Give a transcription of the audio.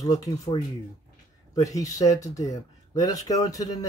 Looking for you. But he said to them, Let us go into the